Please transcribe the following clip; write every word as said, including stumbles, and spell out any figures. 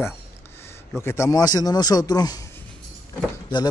Lo que estamos haciendo nosotros, ya le